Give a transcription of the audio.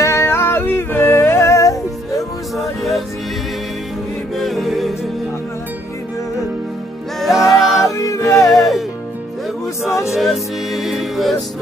Arrivé, c'est pour ça Jésus libéré. Arrivé, c'est pour ça Jésus.